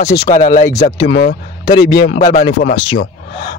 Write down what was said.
Pase sou kanal la egzakteman. Tande byen, m pral ba nou enfòmasyon.